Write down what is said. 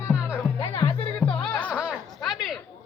ஏங்க, அது இருக்கட்டும். சாமி.